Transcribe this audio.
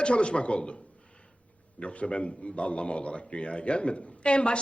Çalışmak oldu. Yoksa ben dallama olarak dünyaya gelmedim. En başta.